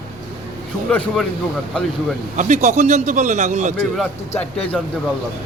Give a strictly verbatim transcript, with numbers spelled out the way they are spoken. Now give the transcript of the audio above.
শুকনা সুপারির দোকান, খালি সুপারি। আপনি কখন জানতে পারলেন আগুন লাগছে? আমি রাত্রি চারটায় জানতে পারলাম।